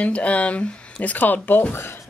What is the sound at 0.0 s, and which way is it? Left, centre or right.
Speech, left.